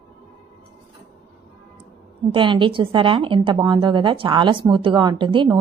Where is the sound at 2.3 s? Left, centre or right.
Centre.